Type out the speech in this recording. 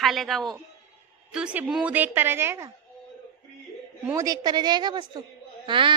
खा लेगा वो, तू सिर्फ मुंह देखता रह जाएगा, मुंह देखता रह जाएगा बस तू। हाँ।